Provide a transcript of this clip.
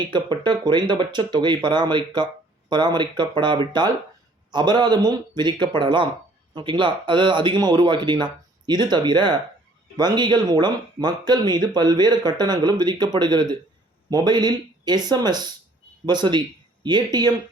நிர்ணயிக்கப்பட்ட குறைந்தபட்ச தொகை பராமரிக்கப்படாவிட்டால் அபராதமும் விதிக்கப்படலாம். ஓகேங்களா? அதை அதிகமாக உருவாக்கிட்டீங்கன்னா. இது தவிர வங்கிகள் மூலம் மக்கள் மீது பல்வேறு கட்டணங்களும் விதிக்கப்படுகிறது. மொபைலில் SMS வசதி, ஏடிஎம்.